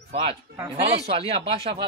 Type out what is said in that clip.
Fátima, enrola sua linha, abaixa a